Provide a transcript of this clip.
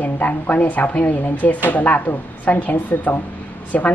简单，关键小朋友也能接受的辣度，酸甜适中。喜欢。